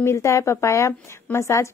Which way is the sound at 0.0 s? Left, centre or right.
Left.